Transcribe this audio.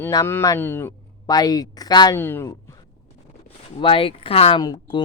น้ำมันไปกั้น ไว้ข้ามกรุง